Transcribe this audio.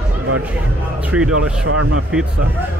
About $3 shawarma pizza.